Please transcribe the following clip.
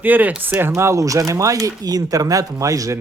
Сигналу вже немає і інтернет майже.